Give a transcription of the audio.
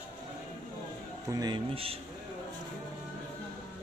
Bu neymiş?